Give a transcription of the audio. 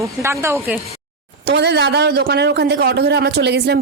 ডাক দাও ওকে। তোমাদের দাদার দোকানের ওখান থেকে অটো ধরে আমরা চলে গেছিলাম।